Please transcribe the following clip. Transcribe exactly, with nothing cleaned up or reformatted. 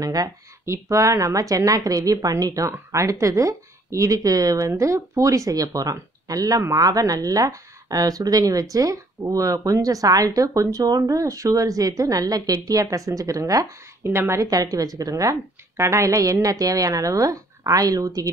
இப்போ நம்ம சென்னா கிரேவி பண்ணிட்டோம். அடுத்தது இதுக்கு வந்து பூரி செய்ய போகிறோம். நல்லா மாவை நல்லா சுடுதண்ணி வச்சு கொஞ்சம் சால்ட்டு கொஞ்சோண்டு சுகர் சேர்த்து நல்லா கெட்டியாக பிசைஞ்சுக்கிறோங்க. இந்த மாதிரி திரட்டி வச்சுக்கிறோங்க. கடாயில் எண்ணெய் தேவையான அளவு ஆயில் ஊற்றிக்கிட்டு.